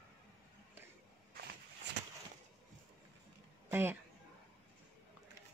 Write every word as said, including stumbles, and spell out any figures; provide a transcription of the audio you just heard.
Đây ạ.